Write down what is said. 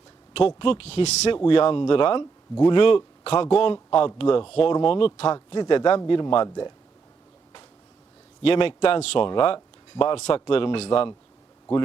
Tokluk hissi uyandıran glukagon adlı hormonu taklit eden bir madde. Yemekten sonra bağırsaklarımızdan